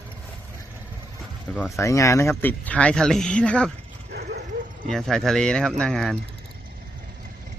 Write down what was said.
แล้วก็สายงานนะครับ ติดชายทะเลนะครับ เนี่ยชายทะเลนะครับหน้างาน